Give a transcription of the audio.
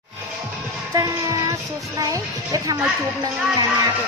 ចាសួស្តីគេថាមកជួបនឹងណានាទៀត។